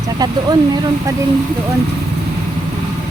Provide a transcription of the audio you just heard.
Tsaka doon, meron pa din doon.